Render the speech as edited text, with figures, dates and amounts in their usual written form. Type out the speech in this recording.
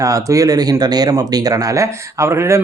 துயில் எழுகின்ற நேரம் அப்படிங்கிறனால அவர்களிடம்.